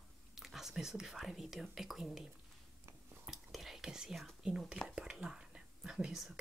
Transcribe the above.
Ha smesso di fare video e quindi direi che sia inutile parlarne, visto che.